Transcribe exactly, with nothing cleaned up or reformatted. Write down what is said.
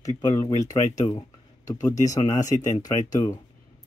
People will try to, to put this on acid and try to